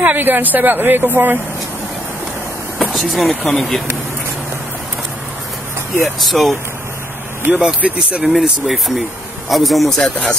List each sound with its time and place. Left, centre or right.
0.0 s speech: right
2.9 s speech: centre
6.0 s speech: centre
7.5 s speech: right
8.2 s speech: centre